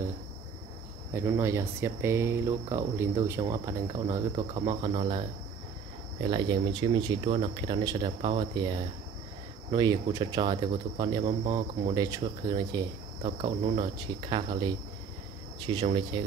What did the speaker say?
Phải nó nói giờ xếp bê lúc cậu liền đâu xong ở bạn cậu nói cái tôi có mò nó là vậy lại dành mình chứ mình chỉ đua nó khi đó nó sẽ được bao thì nuôi của cho thì của tụi con em mò cũng muốn để trước khi nó gì tao cậu nó chỉ khác là chỉ dùng để chế.